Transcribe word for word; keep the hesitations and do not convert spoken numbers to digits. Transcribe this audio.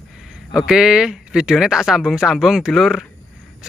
Oke, videonya tak sambung-sambung, dulur.